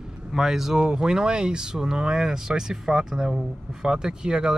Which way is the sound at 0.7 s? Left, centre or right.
Centre.